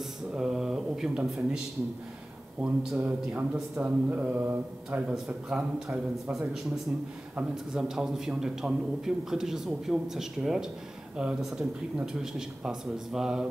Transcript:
Opium dann vernichten. Und die haben das dann teilweise verbrannt, teilweise ins Wasser geschmissen, haben insgesamt 1400 Tonnen Opium, britisches Opium, zerstört. Das hat den Briten natürlich nicht gepasst, weil es war